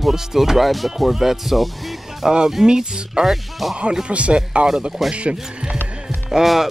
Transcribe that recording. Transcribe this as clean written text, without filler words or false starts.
Able to still drive the Corvette, so meats aren't 100% out of the question.